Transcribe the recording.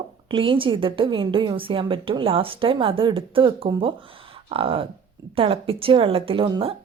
Clean ചെയ്തിട്ട് വീണ്ടും use ചെയ്യാൻ പറ്റും. ലാസ്റ്റ് ടൈം അത് എടുത്ത് വെക്കുമ്പോൾ തിളപ്പിച്ച വെള്ളത്തിലൊന്ന്